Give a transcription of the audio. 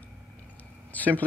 Simply